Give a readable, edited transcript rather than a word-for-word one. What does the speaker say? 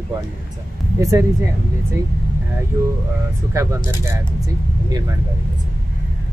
बढ्ने हुन्छ। यसरी चाहिँ हामीले चाहिँ यो सुक्खा बन्दरगाहको चाहिँ निर्माण गरेको छौँ।